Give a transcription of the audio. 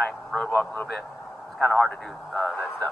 Road walk a little bit. It's kind of hard to do that stuff.